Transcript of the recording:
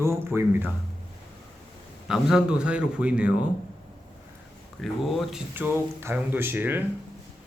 보입니다. 남산도 사이로 보이네요. 그리고 뒤쪽 다용도실.